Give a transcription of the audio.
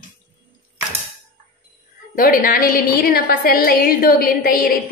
ನೋಡಿ, ನಾನಿಲ್ಲಿ ನೀರಿನ ಪಸೆ ಎಲ್ಲ ಇಳ್ದೋಗ್ಲಿ ಅಂತ ಈ ರೀತಿ.